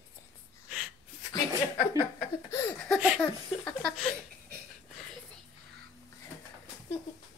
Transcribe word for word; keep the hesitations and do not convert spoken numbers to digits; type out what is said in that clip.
Fear.